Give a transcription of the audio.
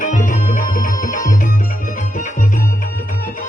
(no speech)